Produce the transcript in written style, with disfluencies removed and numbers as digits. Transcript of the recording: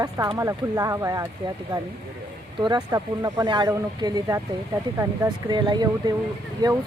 रस्ता आम्हाला खुल्ला हवा आहे. आज या ठिकाणी तो रस्ता पूर्णपणे अडवणूक केली जाते. त्या ठिकाणी दशक्रियेला येऊ.